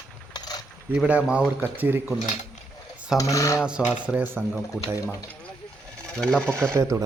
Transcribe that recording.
ഇവിടെ മാവൂർ കച്ചേരിക്കുന്ന് സമന്വയ സ്വാശ്രയ സംഘം കൂട്ടായ്മ വെള്ളപ്പൊക്കത്തെ തുടർന്ന്.